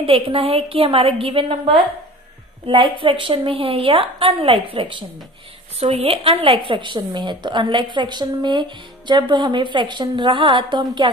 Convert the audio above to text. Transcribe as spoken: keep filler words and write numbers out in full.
देखना है कि हमारा given number like fraction में है या अनलाइक फ्रैक्शन में। सो, ये अनलाइक फ्रैक्शन में है, तो अनलाइक फ्रैक्शन में जब हमें फ्रैक्शन रहा तो हम क्या।